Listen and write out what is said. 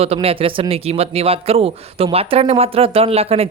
તો તમને આ થ્રેસરની કિંમતની વાત કરું તો માત્ર ને માત્ર 3 લાખ અને